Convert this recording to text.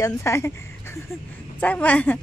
Ntxhais, txawj mas.